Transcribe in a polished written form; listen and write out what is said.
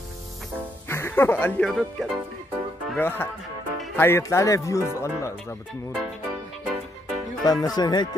قال لي حيطلع لي views والله إذا بتموت، فمشان هيك.